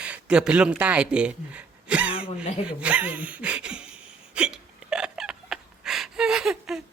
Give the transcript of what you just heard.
เกือบเป็นลมตายติ หาคนใดก็บ่เห็น